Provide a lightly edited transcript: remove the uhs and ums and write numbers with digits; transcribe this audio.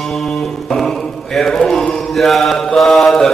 एवं जाता।